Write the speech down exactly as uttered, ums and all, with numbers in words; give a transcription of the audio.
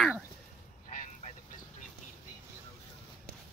Tanned by the blistering heat of the Indian Ocean.